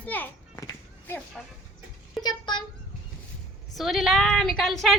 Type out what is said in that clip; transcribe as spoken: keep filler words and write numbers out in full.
चप्पल चप्पल. सोनीला आम्ही काल शाळेत.